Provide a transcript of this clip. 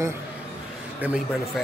That means you burning fat.